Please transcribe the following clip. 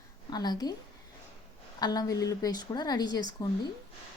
అలాగే అల్లం వెల్లుల్లి పేస్ట్ కూడా రెడీ చేసుకోండి.